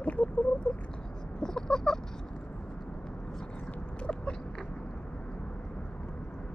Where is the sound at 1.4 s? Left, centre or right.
Centre.